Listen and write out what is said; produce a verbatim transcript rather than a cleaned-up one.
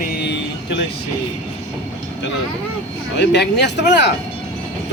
এই চলে এসছি, চলো। ওই ব্যাগ নিয়ে আসতে হবে না।